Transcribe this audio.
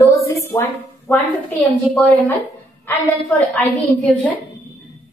Dose is 150 mg per ml, and then for IV infusion.